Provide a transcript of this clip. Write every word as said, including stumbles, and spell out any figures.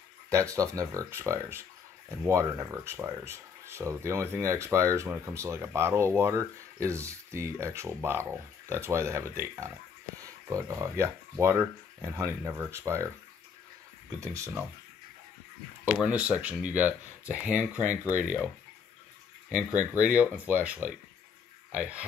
That stuff never expires, and water never expires. So the only thing that expires when it comes to like a bottle of water is the actual bottle. That's why they have a date on it. But, uh, yeah, water and honey never expire. Good things to know. Over in this section, you got it's a hand crank radio. Hand crank radio and flashlight. I